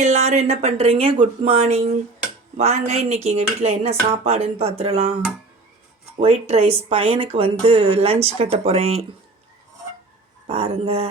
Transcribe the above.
எல்லாரும் என்ன பண்ணுறீங்க? Good morning. வாங்க, இன்றைக்கி எங்கள் வீட்டில் என்ன சாப்பாடுன்னு பார்த்துடலாம். ஒயிட் ரைஸ் பையனுக்கு வந்து லஞ்ச் கட்ட போகிறேன். பாருங்கள்.